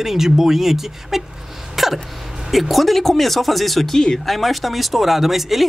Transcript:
De boinha aqui. Mas, cara, quando ele começou a fazer isso aqui, a imagem tá meio estourada, mas ele